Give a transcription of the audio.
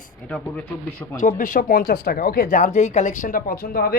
এটা পড়বে 2450। 2450 টাকা। ওকে, যার যেই কালেকশনটা পছন্দ হবে।